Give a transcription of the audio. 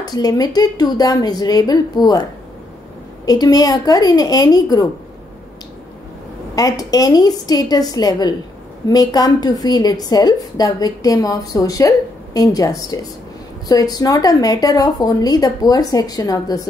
Limited to the miserable poor. It may occur in any group, at any status level, may come to feel itself the victim of social injustice. So it's not a matter of only the poor section of the